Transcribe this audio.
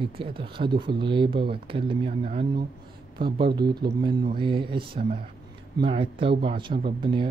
خده في الغيبة واتكلم يعني عنه، فبرضه يطلب منه إيه؟ السماح مع التوبة عشان ربنا.